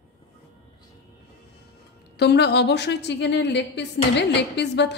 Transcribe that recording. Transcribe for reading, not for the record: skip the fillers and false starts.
তোমরা অবশ্যই চিকেনের লেগ পিস নেবে, লেগ পিস বা।